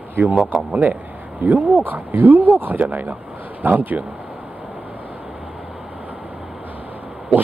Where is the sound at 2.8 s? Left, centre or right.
Right.